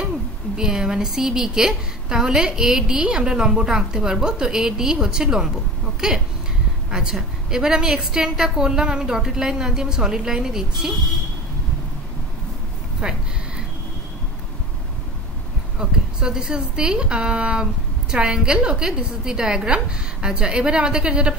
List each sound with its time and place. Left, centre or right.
0.6 s a woman's voice: centre
13.0 s a woman's voice: centre
15.8 s a woman's voice: centre